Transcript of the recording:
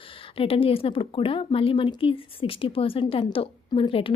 Return చేసినప్పుడు కూడా మళ్ళీ మనకి 60% ఎంతో మనకి రిటర్న్.